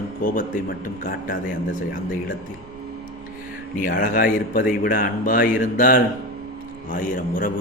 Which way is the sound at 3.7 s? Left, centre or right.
Left.